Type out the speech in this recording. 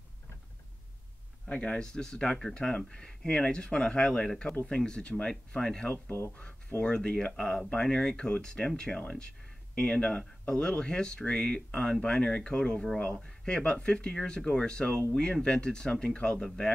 Hi guys, this is Dr. Tom. Hey, and I just want to highlight a couple things that you might find helpful for the Binary Code STEM Challenge. And a little history on binary code overall. Hey, about 50 years ago or so, we invented something called the